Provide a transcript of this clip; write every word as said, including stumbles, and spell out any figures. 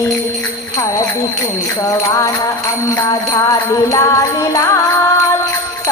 हळदी कुंकवान अंबा झाली लाली लाल.